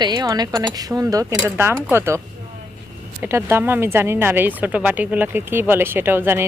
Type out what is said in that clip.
অনেক অনেক সুন্দর, কিন্তু দাম কত? এটার দাম আমি জানি না। আর এই ছোট বাটিগুলোকে কি বলে সেটাও জানি।